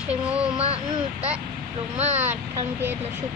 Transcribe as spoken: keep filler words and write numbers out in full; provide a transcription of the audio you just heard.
Sing omah entek, lho madang piye.